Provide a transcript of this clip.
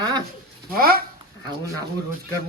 હા. હા. આવું ને આવું રોજ કરવું.